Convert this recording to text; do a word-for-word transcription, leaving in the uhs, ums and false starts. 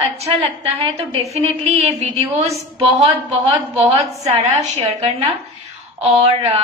अच्छा लगता है तो डेफिनेटली ये वीडियोस बहुत बहुत बहुत सारा शेयर करना और।